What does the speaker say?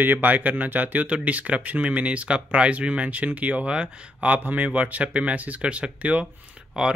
ये बाय करना चाहते हो तो डिस्क्रिप्शन में मैंने इसका प्राइस भी मेंशन किया हुआ है, आप हमें व्हाट्सएप पे मैसेज कर सकते हो। और।